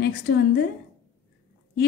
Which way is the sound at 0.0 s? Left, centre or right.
Left.